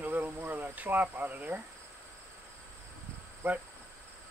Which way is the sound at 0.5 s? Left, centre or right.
Right.